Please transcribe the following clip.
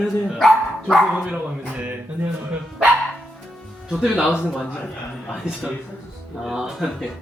안녕하세요. 조재범이라고 합니다. 네. 안녕하세요. 저 때문에 나오시는 거 아니죠? 아니죠. 아, 네.